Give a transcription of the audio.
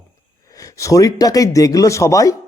শরীরটাকেই দেখলো সবাই।